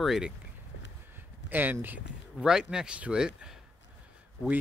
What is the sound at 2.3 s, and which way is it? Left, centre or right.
Speech, centre.